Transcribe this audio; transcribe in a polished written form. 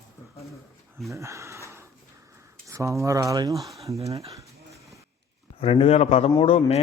స్వామివారి ఆలయం ఇదేనే. 2013 మే.